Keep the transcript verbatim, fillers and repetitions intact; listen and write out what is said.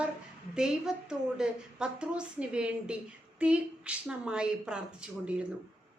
ദൈവത്തോട് പത്രോസിന് വേണ്ടി തീക്ഷ്ണമായി പ്രാർത്ഥിച്ചുകൊണ്ടിരുന്നു.